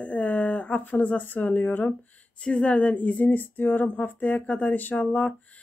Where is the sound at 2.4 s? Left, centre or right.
Left.